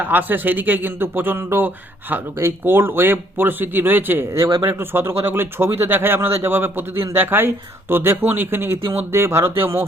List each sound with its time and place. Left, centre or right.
0.0 s speech: right